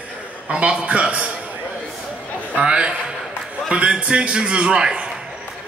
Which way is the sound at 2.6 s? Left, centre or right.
Right.